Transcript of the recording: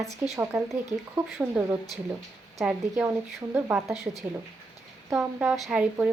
আজকে সকাল থেকে খুব সুন্দর রোদ ছিল, চারদিকে অনেক সুন্দর বাতাসও ছিল। তো আমরা শাড়ি পরে।